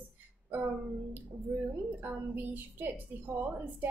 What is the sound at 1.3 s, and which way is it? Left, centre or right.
A woman's voice, right.